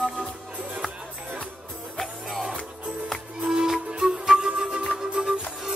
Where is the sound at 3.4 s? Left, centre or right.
Right.